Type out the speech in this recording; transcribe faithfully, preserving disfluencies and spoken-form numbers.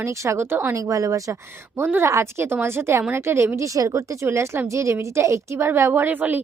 অনেক স্বাগত, অনেক ভালোবাসা। বন্ধুরা, আজকে তোমাদের সাথে এমন একটা রেমেডি শেয়ার করতে চলে আসলাম, যে রেমেডিটা একটিবার ব্যবহারের ফলেই।